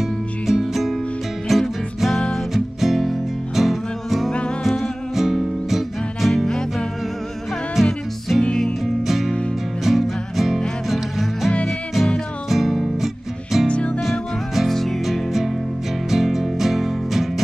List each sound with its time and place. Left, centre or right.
0.0 s music: centre
5.1 s music: centre
6.3 s music: centre
7.8 s music: centre
8.8 s music: centre
13.7 s music: left
15.0 s music: centre